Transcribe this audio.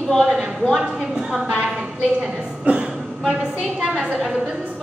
Ball and I want him to come back and play tennis. But at the same time, as a business